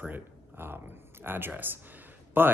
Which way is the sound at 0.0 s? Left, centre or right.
Right.